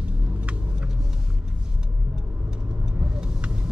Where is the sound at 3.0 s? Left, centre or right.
Centre.